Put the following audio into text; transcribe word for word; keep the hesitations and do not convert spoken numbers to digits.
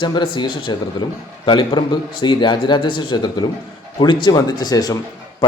തച്ചമ്പര ശ്രീകൃഷ്ണ ക്ഷേത്രത്തിലും തളിപ്പറമ്പ് ശ്രീ രാജരാജേശ്വര ക്ഷേത്രത്തിലും കുളിച്ച് വന്ദിച്ച ശേഷം.